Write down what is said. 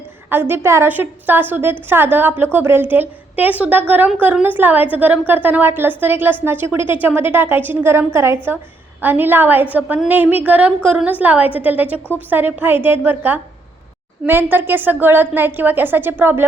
अगदी पॅराशूटचं असू देत, साधं आपलं खोबरेल तेल, ते सुद्धा गरम करूनच लावायचं. गरम करताना वाटलंच तर एक लसणाची कुडी त्याच्यामध्ये टाकायची आणि गरम करायचं आणि लावायचं. पण नेहमी गरम करूनच लावायचं तेल. त्याचे खूप सारे फायदे आहेत बरं का. मेन तर केस गळत नाहीत किंवा केसाचे प्रॉब्लेम.